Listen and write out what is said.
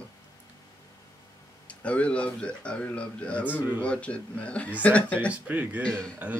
I really loved it. I really loved it. I will rewatch it, man. Exactly, it's pretty good. I don't